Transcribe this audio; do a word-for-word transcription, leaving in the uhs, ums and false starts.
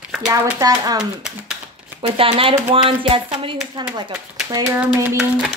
Yeah, with that, um, with that Knight of Wands, yeah, it's somebody who's kind of like a player maybe.